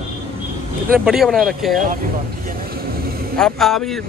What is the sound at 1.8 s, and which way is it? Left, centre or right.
Vehicle, right.